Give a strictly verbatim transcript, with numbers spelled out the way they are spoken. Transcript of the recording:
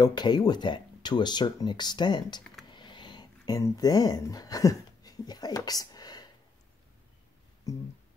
Okay with that to a certain extent. And then, yikes.